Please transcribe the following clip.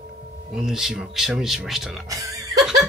お主はくしゃみしましたな。